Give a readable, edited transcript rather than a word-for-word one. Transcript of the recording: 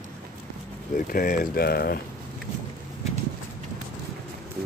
They pants down.